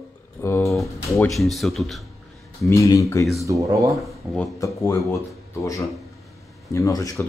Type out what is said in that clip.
Очень все тут миленько и здорово. Вот такой вот тоже немножечко.